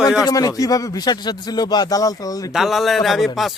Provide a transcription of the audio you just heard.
থেকে মানে কিভাবে ভিসা টিসা দিছিল বা দালাল টালাল একটু কথা দালালের আমি বলেন। 5